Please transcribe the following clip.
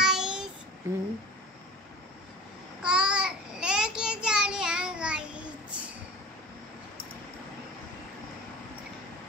लेके जा रहे हैं गाइस।